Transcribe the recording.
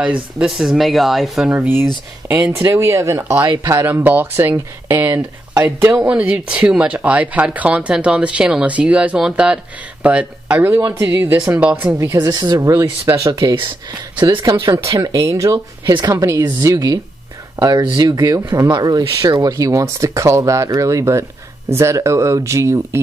Guys, this is Mega iPhone Reviews, and today we have an iPad unboxing, and I don't want to do too much iPad content on this channel unless you guys want that, but I really wanted to do this unboxing because this is a really special case. So this comes from Tim Angel. His company is Zoogue, or ZooGue. I'm not really sure what he wants to call that really, but Zoogue.